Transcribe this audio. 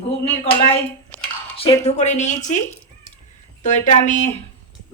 ঘুগনির কলাই সেদ্ধ করে নিয়েছি। তো এটা আমি